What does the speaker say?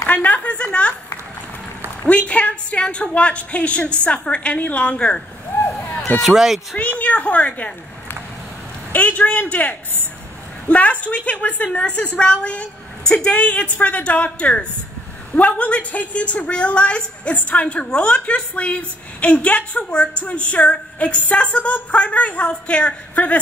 Enough is enough. We can't stand to watch patients suffer any longer. That's right. Premier Horrigan, Adrian Dix. Last week it was the nurses rally. Today it's for the doctors. What will it take you to realize it's time to roll up your sleeves and get to work to ensure accessible primary health care for the